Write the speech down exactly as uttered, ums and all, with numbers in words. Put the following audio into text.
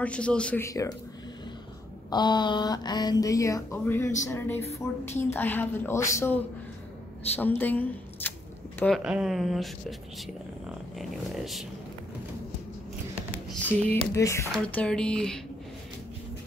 March is also here. Uh, and uh, yeah, over here on Saturday fourteenth, I have it also something, but I don't know if you guys can see that or not. Anyways, see, Bish four thirty.